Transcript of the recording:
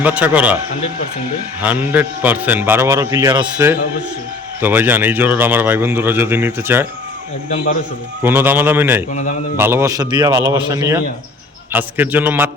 বাচ্চা করা? 100% ভাই। 100%, 12 12 ক্লিয়ার আছে। অবশ্যই। তো ভাইজান, এই জোড়াটা আমার ভাই বন্ধুরা যদি নিতে চায়? একদম 1200 ভাই। কোনো দামাদামি নাই? কোনো দামাদামি। ভালোবাসা দিয়া ভালোবাসা নিয়া। আজকের জন্য মাত্র।